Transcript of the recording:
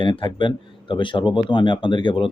জেনে থাকবেন। তবে সর্বপ্রথম আমি আপনাদেরকে বলে